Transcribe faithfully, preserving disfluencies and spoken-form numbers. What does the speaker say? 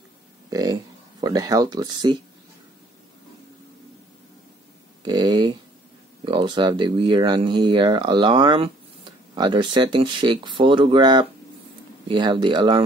Okay, for the health, let's see. Okay, we also have the we run here, alarm, other settings, shake photograph. We have the alarm.